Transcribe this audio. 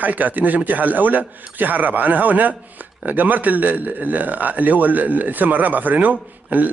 على ال quatre، ينجم يطيح على الأولى ويطيح على الرابعة. أنا هنا قمرت اللي هو يسمى الرابعة في رينو.